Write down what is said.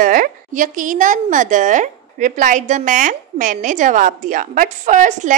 यकीनन mother, replied the man, man ने जवाब दिया। But first